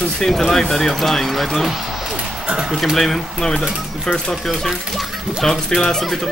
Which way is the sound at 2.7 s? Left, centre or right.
Centre.